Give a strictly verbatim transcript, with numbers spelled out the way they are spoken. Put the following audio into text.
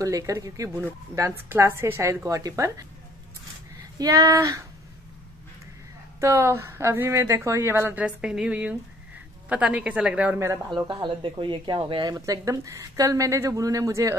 को लेकर, क्योंकि बुनू डांस क्लास है शायद गुवाहाटी पर। या तो अभी मैं देखो ये वाला ड्रेस पहनी हुई हूँ, पता नहीं कैसा लग रहा है। और मेरा बालों का हालत देखो ये क्या हो गया है, मतलब एकदम कल मैंने जो बुनू ने मुझे।